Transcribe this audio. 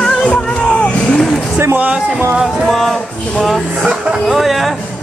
C'est moi, c'est moi, c'est moi, c'est moi. Oh yeah.